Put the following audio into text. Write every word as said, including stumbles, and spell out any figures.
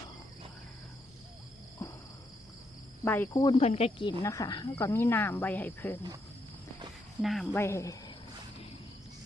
ใบคูนเพิ่นก็กินนะคะก็มีน้ำใบให้เพิ่น น้ำไว้ให้